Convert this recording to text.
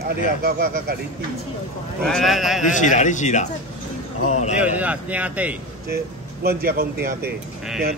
啊，你后我共你比。来来来，你试啦，你试啦。哦，这个是啥？鼎底。这阮遮讲鼎底，鼎。